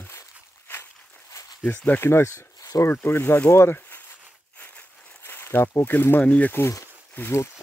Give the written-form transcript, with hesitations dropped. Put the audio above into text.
Esse daqui nós sortou eles agora. Daqui a pouco ele mania com os outros.